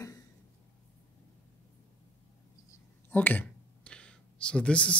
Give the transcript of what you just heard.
Okay, so this is